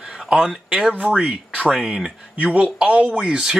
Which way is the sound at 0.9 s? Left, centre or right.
Centre.